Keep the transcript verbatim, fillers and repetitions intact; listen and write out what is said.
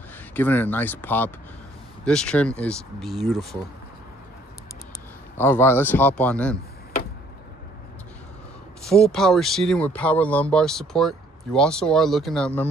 giving it a nice pop. This trim is beautiful. All right, let's hop on in. Full power seating with power lumbar support. You also are looking at memory.